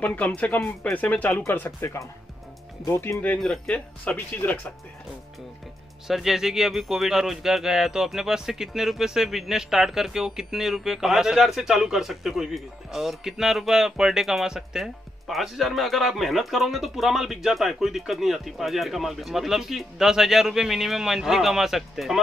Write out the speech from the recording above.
अपन कम से कम पैसे में चालू कर सकते काम, 2-3 रेंज रख के सभी चीज रख सकते हैं। Okay okay sir, जैसे कि अभी कोविड का रोजगार गया है तो अपने पास से कितने रुपए से बिजनेस स्टार्ट करके वो कितने रुपए कमा 5,000 से चालू कर सकते कोई भी बिजनेस। और कितना रुपया पर डे कमा सकते हैं? 5,000 में अगर आप मेहनत करोगे तो पूरा माल बिक जाता है, कोई दिक्कत नहीं आती 5,000 का माल बेचने में, मतलब 10,000 रुपये मिनिमम मंथली कमा सकते हैं।